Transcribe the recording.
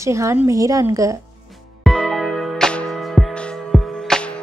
Shehan Mihiranga.